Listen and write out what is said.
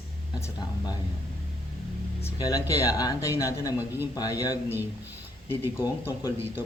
At sa taong bayan. So kailan kaya aantayin natin ang magiging pahayag ni Digong tungkol dito?